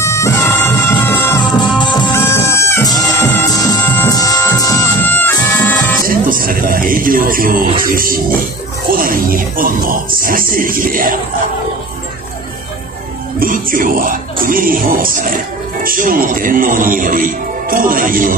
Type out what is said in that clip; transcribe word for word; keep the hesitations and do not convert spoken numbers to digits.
遷都された平城京を中心に古代日本の最盛期であった。仏教は国に保護され、聖武天皇により東大寺の。